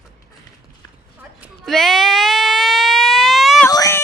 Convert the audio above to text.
Ve